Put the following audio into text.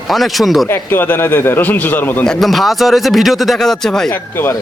অনেক সুন্দর, একেবারে দেন, রসুন চুষার মতন। একদম ভাঁজ হয়ে রয়েছে, ভিডিওতে দেখা যাচ্ছে ভাই। একেবারে।